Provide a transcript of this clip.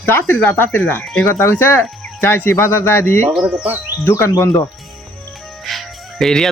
তাড়াতাড়ি যা, তাড়াতাড়ি যা, এই কথা কইছে। যাইছি বাজার, যাই দি দোকান বন্ধ। এরিয়া।